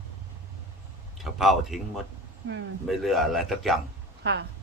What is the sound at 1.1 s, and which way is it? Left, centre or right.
A man's voice, centre.